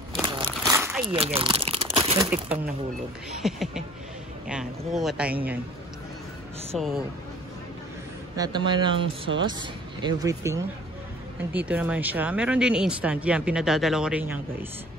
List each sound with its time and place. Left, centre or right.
0.1 s a sound: centre
1.3 s speech: centre
6.7 s speech: centre
8.4 s speech: centre